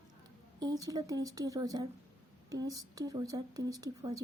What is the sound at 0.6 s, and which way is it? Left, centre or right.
Speech, centre.